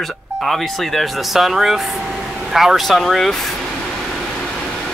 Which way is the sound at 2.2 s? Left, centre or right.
Centre.